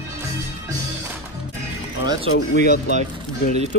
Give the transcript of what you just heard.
Alright, so we got like burrito.